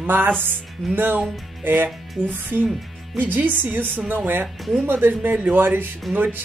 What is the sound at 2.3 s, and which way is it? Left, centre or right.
Speech, right.